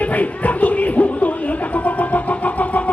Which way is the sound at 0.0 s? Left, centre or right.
Left.